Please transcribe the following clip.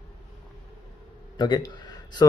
Okay, so